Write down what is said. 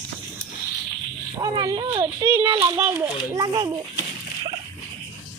તું ના લગાઈ દે, લગાઈ દે.